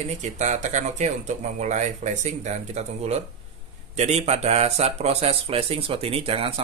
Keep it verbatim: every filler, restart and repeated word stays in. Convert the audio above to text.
Ini kita tekan OK untuk memulai flashing dan kita tunggu lur. Jadi pada saat proses flashing seperti ini jangan sampai